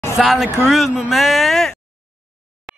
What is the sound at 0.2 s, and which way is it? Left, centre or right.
Speech, centre.